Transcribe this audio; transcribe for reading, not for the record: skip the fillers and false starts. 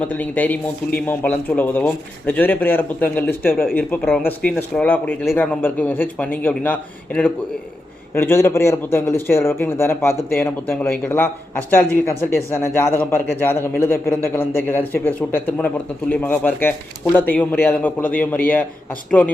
நீங்கள் தைரியமும் துல்லியமும் பலன் சொல்ல உதவும். இந்த ஜோதிட பரிகார புத்தகங்கள் லிஸ்ட்டை விருப்பப்படுறவங்க ஸ்க்ரீனில் ஸ்க்ரோலாக கூடிய டெலிகிராம் நம்பருக்கு மெசேஜ் பண்ணிங்க அப்படின்னா என்னோட ஜோதிட பரிகார புத்தகங்கள் லிஸ்ட் அதில் வரைக்கும் தானே பார்த்து தேவையான புத்தகங்கள் வாங்கிக்கிடலாம். அஸ்ட்ராலஜிக்கல் கன்சல்டேஷன், ஜாதகம் பார்க்க, ஜாதகம் எழுத, பிறந்த குழந்தைக்கு அதிர்ஷ்ட பேர் சூட்ட, திருமண பொருத்தம் துல்லியமாக பார்க்க, குல தெய்வம் அறியாதவங்க குல தெய்வம் அறிய, அஸ்ட்ரோ.